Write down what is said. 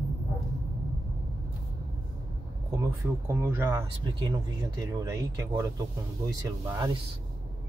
Como eu já expliquei no vídeo anterior aí, que agora eu tô com dois celulares.